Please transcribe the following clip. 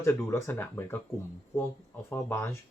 จะดูลักษณะเหมือนกับกลุ่มพวก Alpha Bunch.